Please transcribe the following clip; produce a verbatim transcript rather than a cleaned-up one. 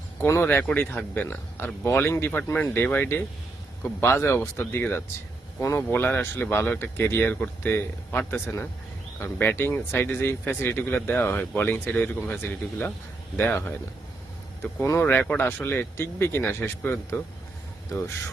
কোনো রেকর্ডই থাকবে না। আর bowling department day by day খুব বাজে অবস্থার দিকে যাচ্ছে। কোনো বোলার আসলে ভালো একটা কেরিয়ার করতে পারতেছে না, কারণ ব্যাটিং সাইডে যেই ফ্যাসিলিটিগুলো দেওয়া হয়, বোলিং সাইডে এরকম ফ্যাসিলিটিগুলো দেওয়া হয় না। তো কোনো রেকর্ড আসলে টিকবে কিনা শেষ পর্যন্ত, তো।